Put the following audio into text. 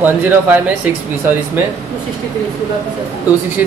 105 में 6 पीस और इसमें 263, 16 पीस। 263।